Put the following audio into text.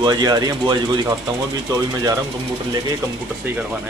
बुआ जी आ रही हैं, बुआ जी को दिखाता हूँ अभी। तो अभी मैं जा रहा हूँ कंप्यूटर लेके, कंप्यूटर से ही करवाना है।